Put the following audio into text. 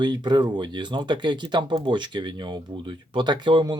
Природі. Знов таки, які там побочки від нього будуть. По такому.